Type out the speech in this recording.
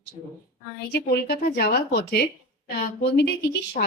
এই যে কলকাতা যাওয়ার পথে কর্মীদের কি কি?